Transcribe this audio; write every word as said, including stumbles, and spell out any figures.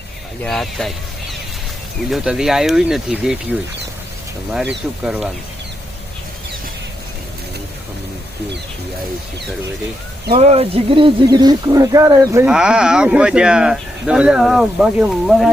અલ્યા, આ તારી ઉલો તો હજી આવ્યો નથી, બેઠી હોય તો મારે શું કરવાનું? મૂર્ખમણી કે આવી શીખર રે. ઓ જીગરી જીગરી કોણ કરે ભાઈ? હા, હા, મજા. અલ્યા, હા, બાકી મજા.